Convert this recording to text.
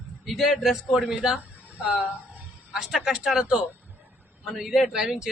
ఇదే dress code మీద అష్ట కష్టాలతో మనం ఇదే డ్రైవింగ్.